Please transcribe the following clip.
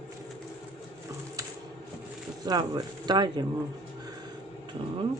Завертаємо. Так.